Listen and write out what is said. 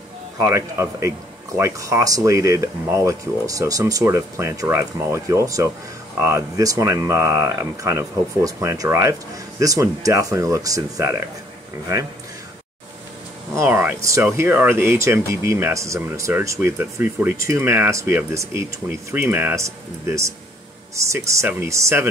Product of a glycosylated molecule, so some sort of plant-derived molecule. So this one I'm kind of hopeful is plant-derived. This one definitely looks synthetic. Okay. All right, so here are the HMDB masses I'm going to search. We have the 342 mass, we have this 823 mass, this 677